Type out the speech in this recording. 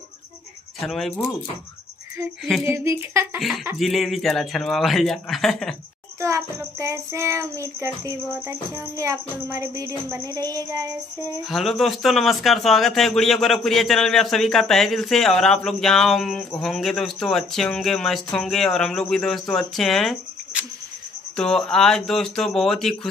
छनवाइबू? जलेबी का। जिलेबी चला छनवा भैया। तो आप लोग कैसे हैं? उम्मीद करती हूँ बहुत अच्छे होंगे। आप लोग हमारे वीडियो में बने रहिएगा ऐसे। हेलो दोस्तों, नमस्कार, स्वागत है गुड़िया गोरखपुरिया चैनल में आप सभी का तहे दिल से। और आप लोग जहां होंगे दोस्तों अच्छे होंगे, मस्त होंगे, और हम लोग भी दोस्तों अच्छे हैं। तो आज दोस्तों बहुत ही खुश।